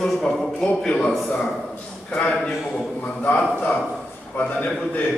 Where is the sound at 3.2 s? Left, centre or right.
Left.